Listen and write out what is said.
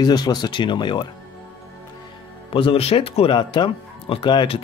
Izašla sa činom majora. Po završetku rata, od kraja